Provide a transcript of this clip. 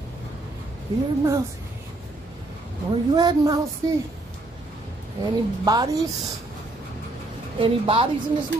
Here, Mousy. Where you at, Mousy? Any bodies? Any bodies in this?